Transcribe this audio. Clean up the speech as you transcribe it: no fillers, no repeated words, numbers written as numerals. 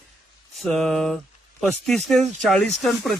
35 ते 40 टन.